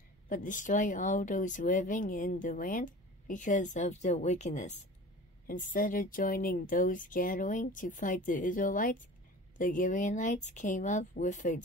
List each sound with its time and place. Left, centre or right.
0.3 s speech: left